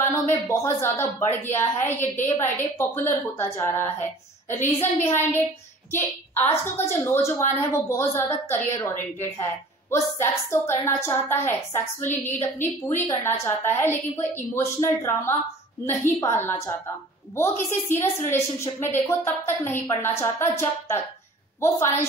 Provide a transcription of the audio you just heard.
में बहुत ज्यादा बढ़ गया है, ये day by day popular होता जा रहा है। Reason behind it कि आजकल का जो नौजवान है वो बहुत ज्यादा करियर ओरिएंटेड है। वो सेक्स तो करना चाहता है, सेक्सुअली नीड अपनी पूरी करना चाहता है, लेकिन कोई इमोशनल ड्रामा नहीं पालना चाहता। वो किसी सीरियस रिलेशनशिप में देखो तब तक नहीं पड़ना चाहता जब तक वो फाइनेंशियल।